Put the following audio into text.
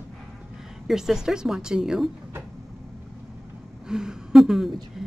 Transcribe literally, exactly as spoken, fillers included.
Your sister's watching you.